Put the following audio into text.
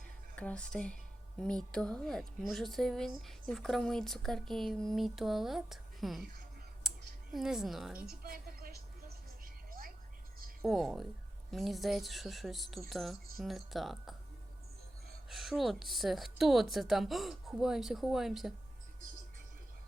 Красти мій туалет. Може, це він і вкрав мої цукерки, і мій туалет? Не знаю. Типа я такое что-то слышу. Ой, мені здається, що щось тут не так. Що це? Хто це там? О, ховаємося, ховаємося.